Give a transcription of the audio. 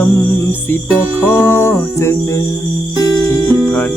สิบ่ขอเจอ ที่ผ่าน